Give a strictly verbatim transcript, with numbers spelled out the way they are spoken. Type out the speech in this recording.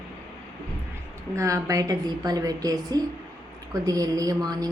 ఇంకా బయట దీపాలు పెట్టేసి కొద్దిగా ఎర్లీ మార్నింగ్.